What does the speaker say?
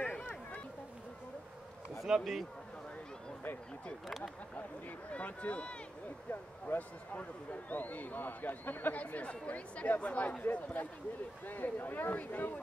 Listen up, D. Hey, you too. Up and deep. Front two. Rest this quarter, we got to play D. I want you guys to keep it this, okay? Yeah, but I did it then.